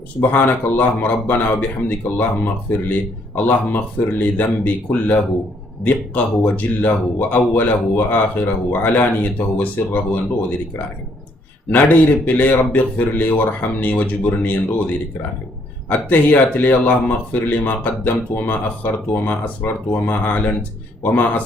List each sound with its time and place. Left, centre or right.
0.2 s speech: left
11.7 s speech: left
15.9 s speech: left